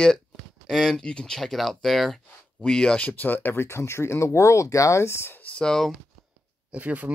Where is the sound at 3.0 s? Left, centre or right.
Left.